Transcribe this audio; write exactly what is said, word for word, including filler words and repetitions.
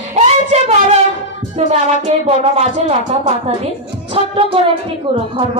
এই যে বড়, তুমি আমাকে এই বন মাঝে লতা পাতা দিয়ে ছোট্ট করে একটি কুড়ো ঘর।